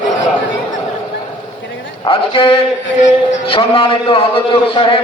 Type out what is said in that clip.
আজকে সম্মানিত আলোচক সাহেব।